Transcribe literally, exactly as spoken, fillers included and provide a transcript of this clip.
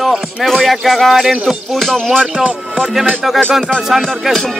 Me voy a cagar en tu puto muerto, porque me toca contra el Sandor, que es un